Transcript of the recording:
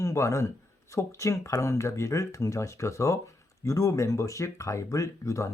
홍보하는 속칭 바람잡이를 등장시켜서 유료 멤버십 가입을 유도한다.